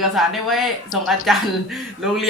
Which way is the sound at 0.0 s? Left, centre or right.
Centre.